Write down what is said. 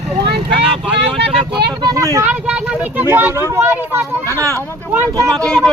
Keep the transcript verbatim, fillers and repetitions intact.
না না, বালি অঞ্চলের কর্তা তো তুমি। তুমি বলো। না না, তোমাকেই।